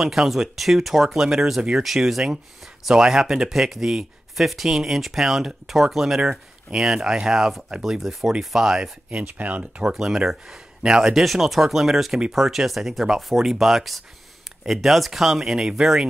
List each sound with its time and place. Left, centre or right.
0.0 s speech: centre
9.2 s speech: right
9.9 s speech: centre